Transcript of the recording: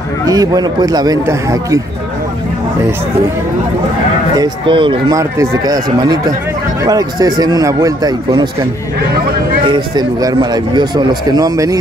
Y bueno, pues la venta aquí es todos los martes de cada semanita, para que ustedes den una vuelta y conozcan este lugar maravilloso. Los que no han venido.